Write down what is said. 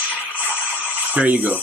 Here you go.